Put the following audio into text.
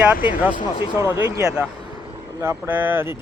હતી ને રસનો સિસોડો જોઈ ગયા હતા, એટલે આપણે હજી.